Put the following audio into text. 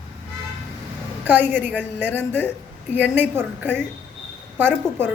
காய்கறிகள்லேருந்து எண்ணெய் பொருட்கள், பருப்பு பொருட்கள்.